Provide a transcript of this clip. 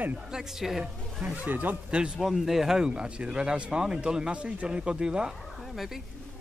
Next year. Next year, John. There's one near home, actually, the Red House Farm in Dunham Massey. Do you want to go do that? Yeah, maybe.